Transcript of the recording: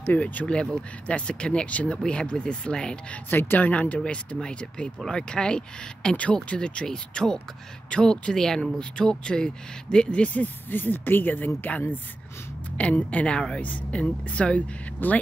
Spiritual level. That's the connection that we have with this land. So don't underestimate it, people, okay? And talk to the trees, talk to the animals, talk to... This is bigger than guns and arrows. And so let